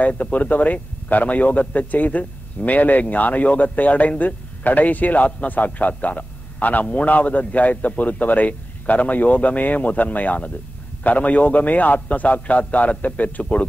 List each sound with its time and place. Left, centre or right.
0.0 s a man's voice: left